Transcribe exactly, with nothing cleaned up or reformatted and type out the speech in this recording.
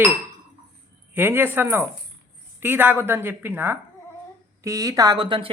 ఏం చేస్తున్నావు? టీ తాగొద్దని చెప్పినా? టీ తాగొద్దని.